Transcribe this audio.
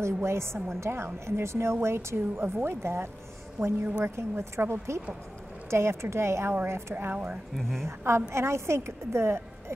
Weigh someone down. And there's no way to avoid that when you're working with troubled people, day after day, hour after hour. And I think the